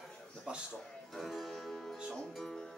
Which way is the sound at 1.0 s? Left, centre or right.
Centre.